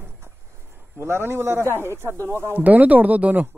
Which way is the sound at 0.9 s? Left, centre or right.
Right.